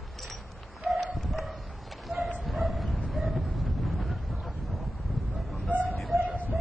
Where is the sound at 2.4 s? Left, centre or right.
Centre.